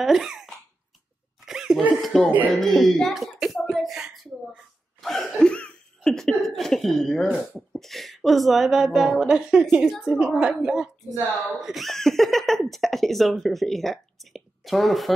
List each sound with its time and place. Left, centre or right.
0.0 s speech: centre
1.4 s a sound: centre
2.6 s speech: centre
7.2 s a woman's voice: centre
7.7 s a woman's voice: centre